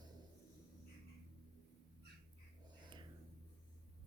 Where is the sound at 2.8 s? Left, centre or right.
Centre.